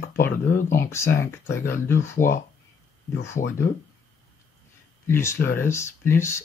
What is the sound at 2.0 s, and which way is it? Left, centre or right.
Speech, left.